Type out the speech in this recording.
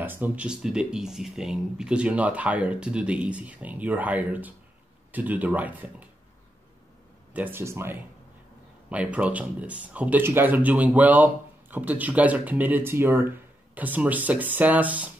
Don't just do the easy thing, because you're not hired to do the easy thing. You're hired to do the right thing. That's just my approach on this. Hope that you guys are doing well. Hope that you guys are committed to your customer success.